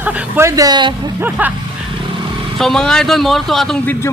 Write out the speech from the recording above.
Pwede. So mga idol, mo to atong video.